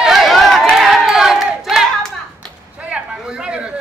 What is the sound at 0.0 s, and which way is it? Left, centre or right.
Run, centre.